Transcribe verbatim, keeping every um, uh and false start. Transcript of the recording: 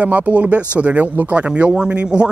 them up a little bit so they don't look like a mealworm anymore.